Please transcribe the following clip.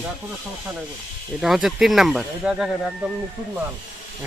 কোনো সমস্যা নাই। এটা হচ্ছে 3 নাম্বার। এটা দেখেন একদম নিখুঁত মাল।